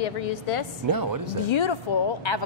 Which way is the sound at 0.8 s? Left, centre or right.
Right.